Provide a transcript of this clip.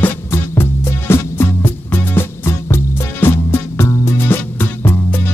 (no speech)